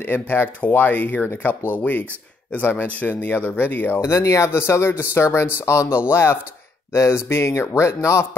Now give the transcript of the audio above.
Impact Hawaii here in a couple of weeks, as I mentioned in the other video. And then you have this other disturbance on the left that is being written off.